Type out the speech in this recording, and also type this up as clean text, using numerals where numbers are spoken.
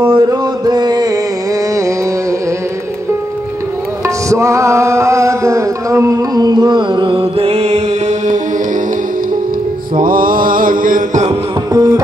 गुरुदेव स्वागतम गुरुदेव। स्वागतम।